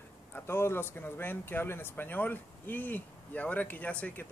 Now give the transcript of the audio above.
A todos los que nos ven que hablen español y ahora que ya sé que